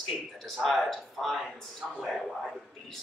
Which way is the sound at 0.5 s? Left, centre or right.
Centre.